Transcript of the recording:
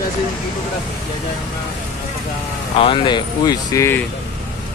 ¿A dónde? Uy, sí.